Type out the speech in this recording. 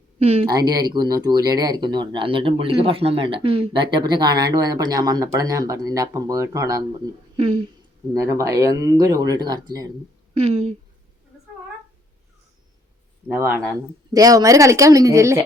അതിന്റെ ആയിരിക്കുന്നു, ചൂലയുടെ ആയിരിക്കും പറഞ്ഞു. എന്നിട്ടും പുള്ളിക്ക് ഭക്ഷണം വേണ്ട. ബറ്റപ്പനെ കാണാണ്ട് പോയപ്പോൾ ഞാൻ വന്നപ്പോഴാണ് ഞാൻ പറഞ്ഞു, നിന്റെ അപ്പം പോയിട്ടോടാന്ന് പറഞ്ഞു. അന്നേരം ഭയങ്കര ഓടിയിട്ട് കരച്ചിലായിരുന്നു. എന്നാ പാടാന്ന്. ദേ അവന്മാര് കളിക്കാൻ വിളിക്കുന്നില്ലേ?